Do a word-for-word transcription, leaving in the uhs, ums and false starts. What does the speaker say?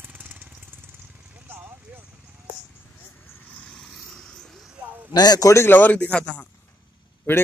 नहीं, कोड़ी लवर दिखाता। हाँ।